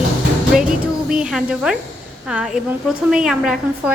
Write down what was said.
Ready to be handover. এবং প্রথমেই আমরা এখন।